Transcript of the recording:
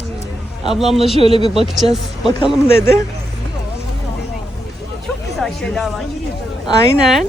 Ablamla şöyle bir bakacağız. Bakalım dedi. Çok güzel şeyler var. Aynen.